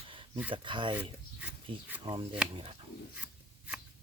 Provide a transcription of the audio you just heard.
มีตะไคร้ พริก หอมแดงนี่ล่ะ